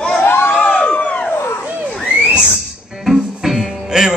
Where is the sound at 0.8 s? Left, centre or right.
Left.